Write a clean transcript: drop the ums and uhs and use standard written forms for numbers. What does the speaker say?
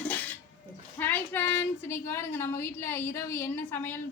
Hi friends, இன்னைக்கு பாருங்க நம்ம வீட்டில் இரவு என்ன சமையல்.